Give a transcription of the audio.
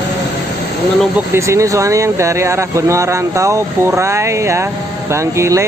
Menumpuk di sini soalnya yang dari arah Benua Rantau, Purai ya, Bangkile